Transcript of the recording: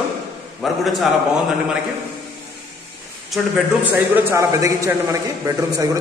Work కూడా చాలా బాగుందండి మనకి. చూడండి, బెడ్రూమ్ సైజ్ కూడా చాలా పెద్దగా ఇచ్చాడండి మనకి. బెడ్రూమ్ సైజ్ కూడా.